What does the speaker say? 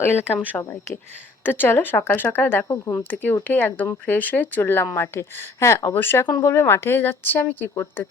Welcome সবাইকে। তো চলো সকাল সকাল দেখো ঘুম থেকে উঠেই একদম ফ্রেশ হয়ে চললাম মাঠে। হ্যাঁ, অবশ্যই এখন বলবে মাঠে যাচ্ছি আমি কি করতে।